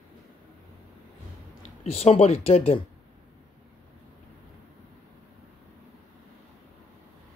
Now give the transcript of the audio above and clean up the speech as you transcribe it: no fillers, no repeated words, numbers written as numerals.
If somebody tell them.